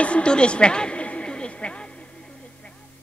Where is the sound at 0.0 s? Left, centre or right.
Left.